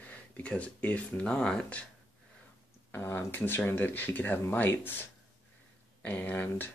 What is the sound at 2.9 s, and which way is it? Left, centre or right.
Speech, left.